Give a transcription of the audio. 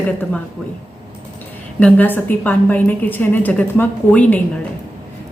જગતમાં કોઈ. ગંગા સતી પાનબાઈને કે છે, એને જગતમાં કોઈ નહીં નડે.